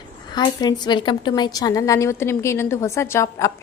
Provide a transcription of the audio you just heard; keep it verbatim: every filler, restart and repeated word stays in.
Hi friends, welcome to my channel. ನಾನಿವತ್ತು ನಿಮಗೆ ಇನ್ನೊಂದು ಹೊಸ ಜಾಬ್.